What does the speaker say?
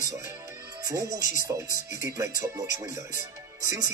For all Walsh's faults, he did make top-notch windows. Since he